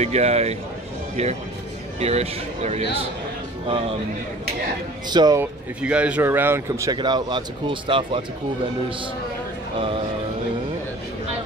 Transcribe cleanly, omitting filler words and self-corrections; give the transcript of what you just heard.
Big guy here, here-ish, there he is. So if you guys are around, come check it out. Lots of cool stuff, lots of cool vendors.